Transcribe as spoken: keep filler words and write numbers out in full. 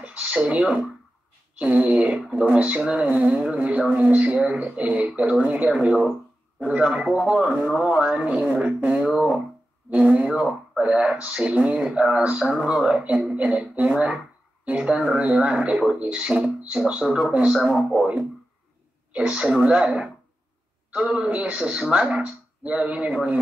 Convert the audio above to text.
Serio que lo mencionan en el libro, que es la Universidad eh, Católica, pero, pero tampoco no han invertido dinero para seguir avanzando en, en el tema que es tan relevante, porque si, si nosotros pensamos hoy, el celular, todo lo que es smart ya viene con